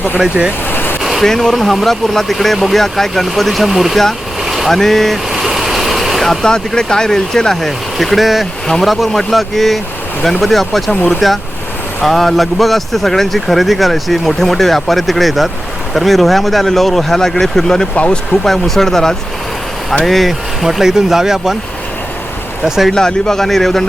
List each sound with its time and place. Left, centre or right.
0.2 s speech: centre
0.7 s a sound: left
1.0 s speech: centre
4.4 s vehicle: centre
6.4 s speech: centre
17.9 s speech: left
18.4 s speech: centre
22.6 s speech: centre
22.9 s speech: centre